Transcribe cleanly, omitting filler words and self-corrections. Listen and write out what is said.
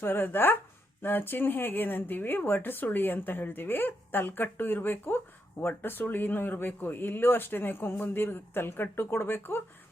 ಸ್ವರದ ಚಿಹ್ನೆಗೆ ಏನಂತೀವಿ? ಒಟಸುಳಿ ಅಂತ ಹೇಳ್ತೀವಿ. ತಲ್ಕಟ್ಟು ಇರಬೇಕು, ಒಟ್ಟಸುಳಿನೂ ಇರಬೇಕು. ಇಲ್ಲೂ ಅಷ್ಟೇ, ಕೊಂಬುಂದಿರ್ಗಕ್ಕೆ ತಲ್ಕಟ್ಟು ಕೊಡಬೇಕು.